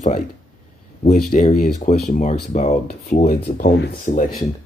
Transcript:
Fight, which there is question marks about Floyd's opponent selection.